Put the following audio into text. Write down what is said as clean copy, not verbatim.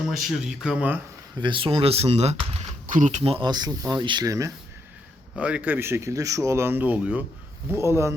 Çamaşır yıkama ve sonrasında kurutma, asma işlemi harika bir şekilde şu alanda oluyor. Bu alan.